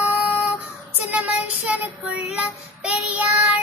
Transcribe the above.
சின்ன மனுஷனுக்குள்ள பெரிய.